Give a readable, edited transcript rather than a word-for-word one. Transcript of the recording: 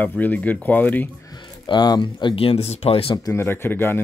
Have really good quality. Again, this is probably something that I could have gotten.